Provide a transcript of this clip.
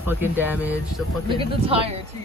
Fucking damage. The fucking. Look at the tire too.